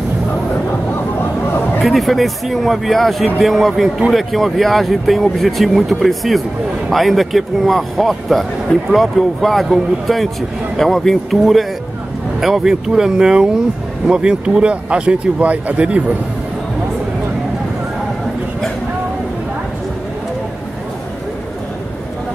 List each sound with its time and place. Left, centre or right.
1.8 s speech: centre; by 16.0 s right